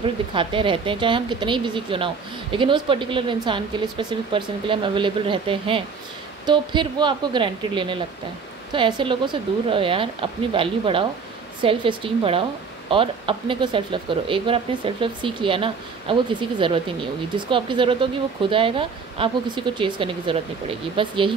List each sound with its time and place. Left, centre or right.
0.0 s speech: right